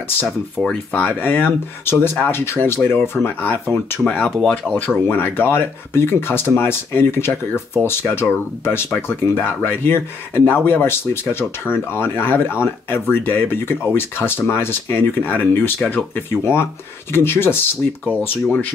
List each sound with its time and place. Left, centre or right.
0.6 s speech: centre
0.9 s speech: left
4.0 s speech: centre
4.4 s speech: centre
5.0 s speech: left